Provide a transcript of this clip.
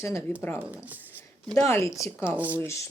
Це нові правила. Далі цікаво вийшло.